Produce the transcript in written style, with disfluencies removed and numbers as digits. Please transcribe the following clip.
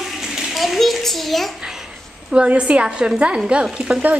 Let me see. Well, you'll see after I'm done. Go, keep on going.